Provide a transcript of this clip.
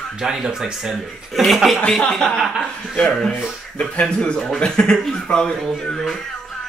Johnny looks like Cedric. Yeah, right. Depends who's older. He's probably older though.